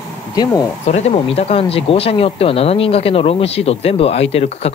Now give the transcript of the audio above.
でも、それでも見た感じ、号車によっては7人掛けのロングシート全部空いてる区画。